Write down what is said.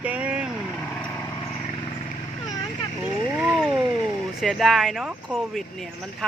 ริง โอ้เสียดายเนาะโควิดเนี่ยมันท